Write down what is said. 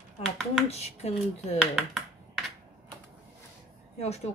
Atunci când, eu știu,